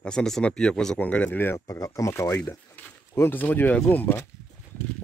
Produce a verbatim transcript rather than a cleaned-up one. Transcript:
Asante sana pia kuweza kuangalia endelea kama kawaida. Kwa hiyo mtazamaji wa Yagomba.